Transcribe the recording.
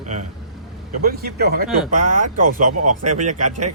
เออก็เบิ่งคลิปเจ้าของกระจกป้าด92มาออกใส่พยาการใช้